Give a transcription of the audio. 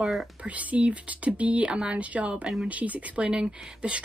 Or perceived to be a man's job, and when she's explaining the